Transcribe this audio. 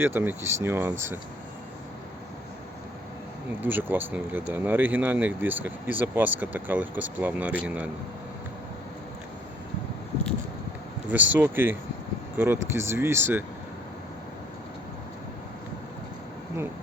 Є там якісь нюанси. Ну, дуже класно виглядає. На оригінальних дисках і запаска така легкосплавна оригінальна. Високий, короткі звіси. Ну,